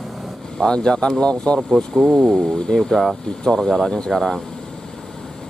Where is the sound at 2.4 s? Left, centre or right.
Centre.